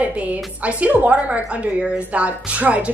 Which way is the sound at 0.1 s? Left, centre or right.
Centre.